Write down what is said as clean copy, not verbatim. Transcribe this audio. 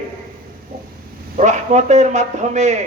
রহমতের মাধ্যমে।